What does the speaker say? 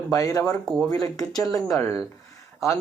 பைரவர் கோவிலுக்கு செல்லுங்கள்.